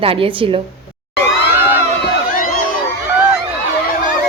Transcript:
দাঁড়িয়েছিল।